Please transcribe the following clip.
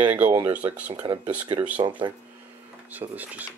Angle, and there's like some kind of biscuit or something. So this just